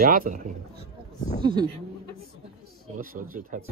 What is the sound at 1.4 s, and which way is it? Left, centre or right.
Speech, centre.